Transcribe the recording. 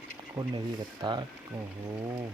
คนได้ที่ก็ตัก โอ้โห